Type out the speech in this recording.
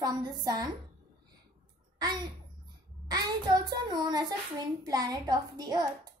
From the Sun, and it's also known as a twin planet of the Earth.